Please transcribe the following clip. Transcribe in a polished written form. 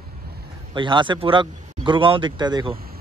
और यहाँ से पूरा गुड़गांव दिखता है देखो।